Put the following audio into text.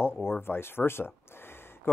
or vice versa. Go